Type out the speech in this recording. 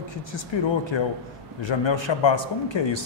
Que te inspirou, que é o Jamel Shabazz. Como que é isso?